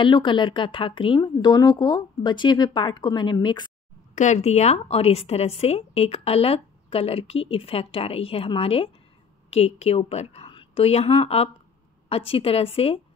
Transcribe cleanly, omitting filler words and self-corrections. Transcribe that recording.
Yellow colour का था cream, दोनों को बचे हुए पार्ट को मैंने मिक्स कर दिया और इस तरह से एक अलग कलर की इफ़ेक्ट आ रही है हमारे केक के ऊपर। तो यहाँ आप अच्छी तरह से।